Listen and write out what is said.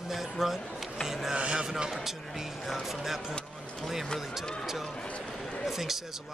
That run and have an opportunity from that point on to play him really toe-to-toe, I think says a lot.